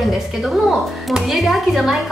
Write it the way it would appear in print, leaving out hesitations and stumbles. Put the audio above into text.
んですけども、もうイエベ秋じゃないか。